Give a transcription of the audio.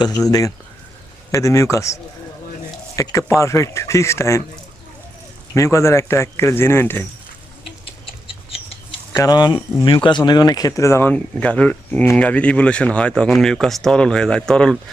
দেখেন এই যে মিউকাস একটা perfect fix time, মিউকাসের একটা একেবারে জেনুইন টাইম। কারণ মিউকাস অনেক অনেক ক্ষেত্রে যখন গাভীর ইভলিউশন হয় তখন মিউকাস তরল হয়ে যায়, তরল।